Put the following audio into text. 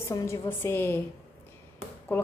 Opção de você colocar.